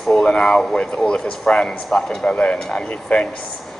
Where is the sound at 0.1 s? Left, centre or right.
Centre.